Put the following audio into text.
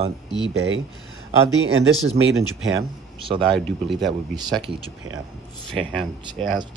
On eBay. And this is made in Japan, so that I do believe that would be Seki Japan. Fantastic.